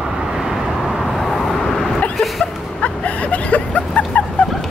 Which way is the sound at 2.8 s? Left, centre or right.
Left.